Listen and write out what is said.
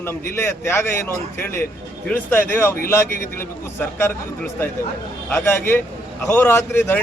ನಮ್ಮ ಜಿಲ್ಲೆಯ ತ್ಯಾಗ ಏನು ಅಂತ ಹೇಳಿ ತಿಳಿಸ್ತಾ ಇದ್ದೇವೆ. ಅವ್ರ ಇಲಾಖೆಗೆ ತಿಳಿಬೇಕು, ಸರ್ಕಾರಕ್ಕೂ ತಿಳಿಸ್ತಾ ಇದ್ದೇವೆ. ಹಾಗಾಗಿ ಅಹೋರಾತ್ರಿ ಧರಣಿ.